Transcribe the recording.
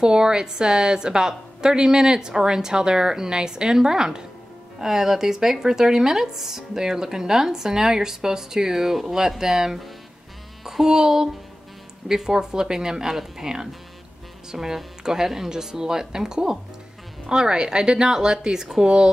For, it says about 30 minutes or until they're nice and browned. I let these bake for 30 minutes. They are looking done. So now you're supposed to let them cool before flipping them out of the pan. So I'm gonna go ahead and just let them cool. All right, I did not let these cool.